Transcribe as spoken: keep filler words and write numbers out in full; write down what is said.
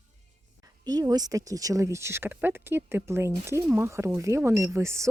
І ось такі чоловічі шкарпетки, тепленькі, махрові, вони високі.